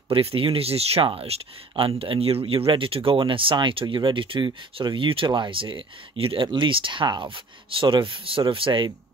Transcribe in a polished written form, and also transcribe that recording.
But if the unit is charged and you're ready to go on a site, or you're ready to sort of utilize it, you'd at least have sort of say